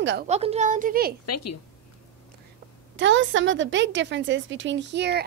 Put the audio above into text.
Welcome to LMTV. Thank you. Tell us some of the big differences between here